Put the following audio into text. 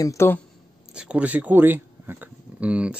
Sicuri sicuri? Ecco.